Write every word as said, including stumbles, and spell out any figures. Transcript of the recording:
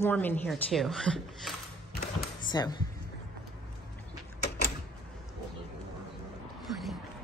Warm in here too. So, morning.